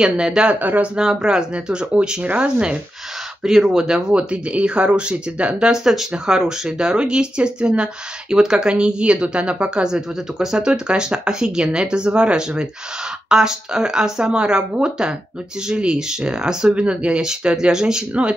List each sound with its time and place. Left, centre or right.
0.0 s speech: centre
0.6 s speech: right
0.9 s speech: centre
3.4 s speech: centre